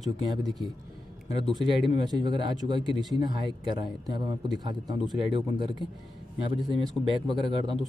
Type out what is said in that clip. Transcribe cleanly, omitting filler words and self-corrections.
चुके हैं। यहाँ पे देखिए मेरा दूसरी आईडी में मैसेज वगैरह आ चुका है कि ऋषि ने हाई करा है। तो यहाँ पर मैं आपको दिखा देता हूँ दूसरी आईडी ओपन करके। यहाँ पर जैसे मैं इसको बैक वगैरह करता हूँ तो।